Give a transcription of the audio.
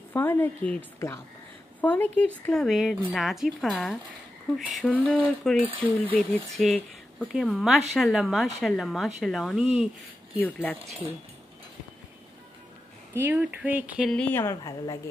ফানা kids club. ফানা kids ক্লাবের নাজিফা খুব সুন্দর করে চুল বেঁধেছে। ওকে মাশাল্লাহ মাশাল্লাহ মাশাল্লাহ অনেক কিউট লাগছে। কিউট হয়ে খেললেই আমার ভালো লাগে।